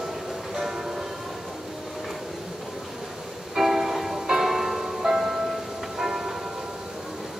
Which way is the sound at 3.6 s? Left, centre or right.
Centre.